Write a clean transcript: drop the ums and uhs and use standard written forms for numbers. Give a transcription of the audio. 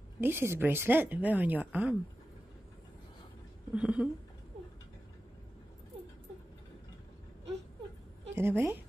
This is bracelet. Wear on your arm. Can I wear?